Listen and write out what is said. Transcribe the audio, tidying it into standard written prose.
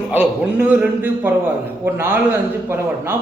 அது 1 2 பரவாயில்ல, ஒரு 4 5 பரவாயில்ல.